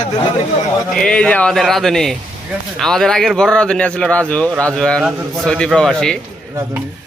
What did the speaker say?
এই যে আমাদের রাঁধুনি, আমাদের আগের বড় রাঁধুনি আছিল রাজু, রাজু এখন সৌদি প্রবাসী।